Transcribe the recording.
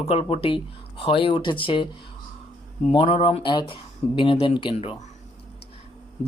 প্রকল্পটি হয়ে উঠেছে মনোরম এক বিনোদন কেন্দ্র।